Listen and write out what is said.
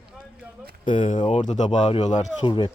Orada da bağırıyorlar tur.